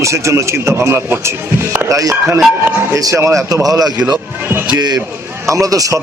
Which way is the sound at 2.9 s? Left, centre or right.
Right.